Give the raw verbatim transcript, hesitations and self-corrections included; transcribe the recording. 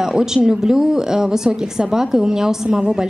Очень люблю э, высоких собак, и у меня у самого большой.